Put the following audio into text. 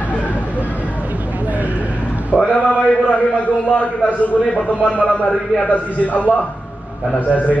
Maka Bapak Ibu rahimakumullah, kita syukuri pertemuan malam hari ini atas izin Allah. Karena saya sering